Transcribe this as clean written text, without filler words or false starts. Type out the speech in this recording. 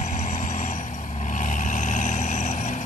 (no speech)